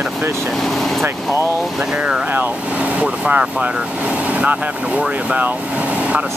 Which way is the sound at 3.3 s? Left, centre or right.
Right.